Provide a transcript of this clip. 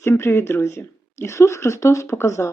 Всім привіт, друзі! Ісус Христос показав,